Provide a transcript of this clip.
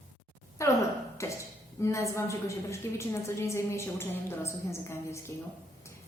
Hello, hello, cześć. Nazywam się Gosia Bryszkiewicz i na co dzień zajmuję się uczeniem dorosłych języka angielskiego.